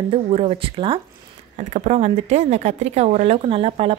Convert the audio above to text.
வந்து ஊற வச்சுக்கலாம். அதுக்கப்புறம் வந்துட்டு இந்த கத்திரிக்காய் ஓரளவுக்கு நல்லா பல